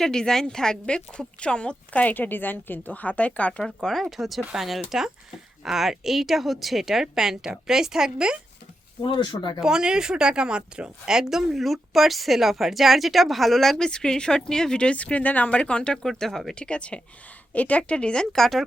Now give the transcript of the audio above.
একটা ডিজাইন থাকবে, খুব চমৎকার একটা ডিজাইন কিন্তু, হাতায় কাটওয়ার্ক করা। এটা হচ্ছে প্যানেলটা, আর এইটা হচ্ছে এটার প্যান্টটা। প্রাইস থাকবে 1500 টাকা। 1500 টাকা মাত্র, একদম লুটপাট সেল অফার। যার যেটা ভালো লাগবে স্ক্রিনশট নিয়ে ভিডিও স্ক্রিন নাম্বারে কন্ট্যাক্ট করতে হবে, ঠিক আছে? এটা একটা ডিজাইন কাটার।